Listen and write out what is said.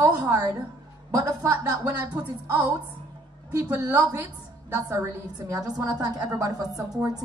Hard, but the fact that when I put it out, people love it, that's a relief to me. I just want to thank everybody for supporting.